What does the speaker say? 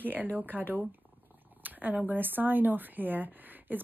A little cuddle, and I'm going to sign off here. It's